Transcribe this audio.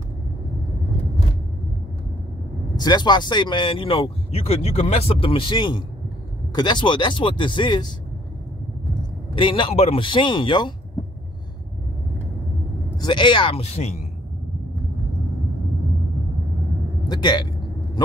So that's why I say, man, you know, you could mess up the machine. Cause that's what this is. It ain't nothing but a machine, yo. It's an AI machine. Look at it.